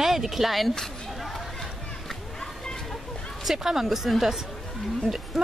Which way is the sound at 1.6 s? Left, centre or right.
Centre.